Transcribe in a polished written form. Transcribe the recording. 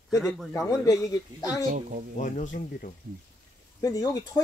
근데 강원도에 여기 땅이 원효선비로. 근데 여기.